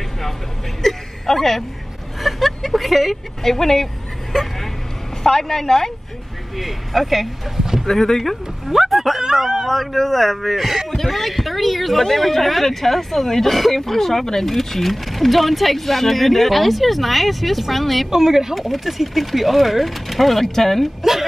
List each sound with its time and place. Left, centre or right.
0.8 s a sound: centre
2.2 s speech: centre
3.4 s speech: centre
6.5 s speech: centre
7.5 s speech: centre
7.8 s speech: centre
8.2 s speech: centre
9.7 s speech: centre
18.1 s speech: centre
18.5 s speech: centre